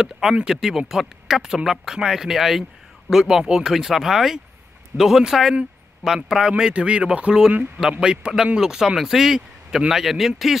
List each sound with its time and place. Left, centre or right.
0.0 s speech: centre